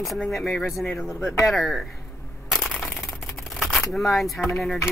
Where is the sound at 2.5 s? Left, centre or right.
Centre.